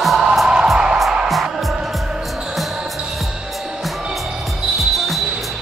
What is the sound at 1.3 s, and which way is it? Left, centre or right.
Music, centre.